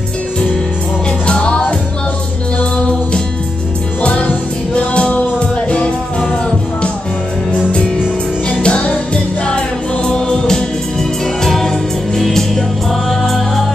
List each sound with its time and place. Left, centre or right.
1.2 s music: left
4.0 s music: left
8.6 s music: left; by 13.7 s centre